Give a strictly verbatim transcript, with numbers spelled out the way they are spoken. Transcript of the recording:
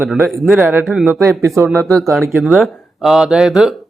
വന്നിട്ടുണ്ട്. ഇന്ന് ലാലേട്ടൻ ഇന്നത്തെ എപ്പിസോഡിനകത്ത് കാണിക്കുന്നത്, ആ, അതായത്.